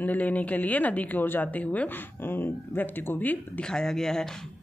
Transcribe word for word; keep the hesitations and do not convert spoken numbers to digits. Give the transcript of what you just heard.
लेने के लिए नदी की ओर जाते हुए व्यक्ति को भी दिखाया गया है।